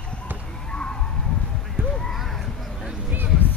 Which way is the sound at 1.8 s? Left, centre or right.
Right.